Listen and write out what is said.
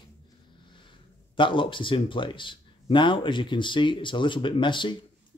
That locks it in place. Now, as you can see, it's a little bit messy.